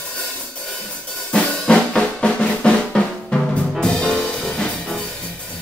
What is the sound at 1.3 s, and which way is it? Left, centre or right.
Drum, centre.